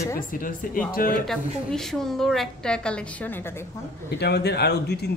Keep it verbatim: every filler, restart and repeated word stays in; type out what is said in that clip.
একটা সেট আছে। এটা এটা খুবই সুন্দর একটা কালেকশন, এটা দেখুন। এটা আমাদের আরো দুই তিন।